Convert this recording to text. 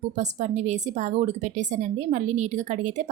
పసుపు అన్ని వేసి బాగా ఉడకపెట్టేసానండి. మళ్ళీ నీట్గా కడిగైతే.